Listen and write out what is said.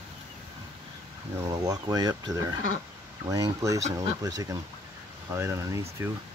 A little walkway up to their laying place and a little place they can hide underneath too.